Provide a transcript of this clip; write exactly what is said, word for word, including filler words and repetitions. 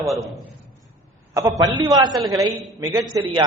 வரும். அப்ப பள்ளிவாசல்களை மிகச்சரியாக.